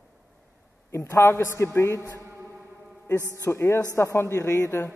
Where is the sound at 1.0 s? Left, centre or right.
Left.